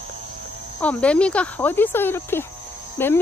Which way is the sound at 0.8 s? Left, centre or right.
Centre.